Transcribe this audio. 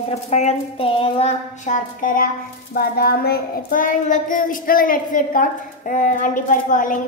നേന്ത്രപ്പഴം, തേങ്ങ, ശർക്കര, ബദാം. ഇപ്പോൾ നിങ്ങൾക്ക് ഇഷ്ടമുള്ള നട്ട്സ് എടുക്കാം. അണ്ടിപ്പരിപ്പോ അല്ലെങ്കിൽ.